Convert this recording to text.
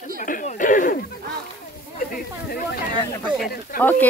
Okey.